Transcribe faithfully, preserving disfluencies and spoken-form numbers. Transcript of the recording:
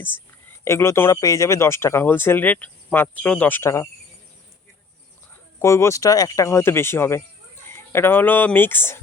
এগুলো তোমরা পেয়ে যাবে দশ টাকা, হোলসেল রেট মাত্র দশ টাকা। কই গোছটা এক টাকা হয়তো বেশি হবে। এটা হলো মিক্স।